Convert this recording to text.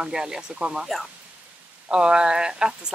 Evangeliet som kommer. Og rett og slett.